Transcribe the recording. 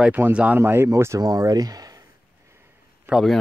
Ripe ones on them. I ate most of them already. Probably gonna